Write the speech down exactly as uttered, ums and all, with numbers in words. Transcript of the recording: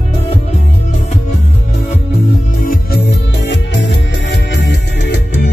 (no speech)